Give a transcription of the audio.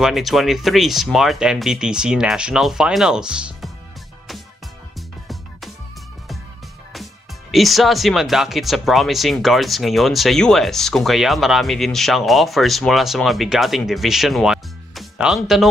2023 Smart NBTC National Finals. Isa si Mandaquit sa promising guards ngayon sa US kung kaya marami din siyang offers mula sa mga bigating Division 1. Ang tanong